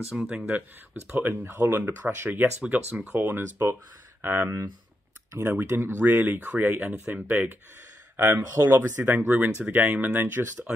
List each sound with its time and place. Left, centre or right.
0.3 s speech: right
1.1 s speech: right
8.3 s speech: right
9.0 s speech: right